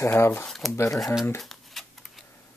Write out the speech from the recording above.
To have a better hand.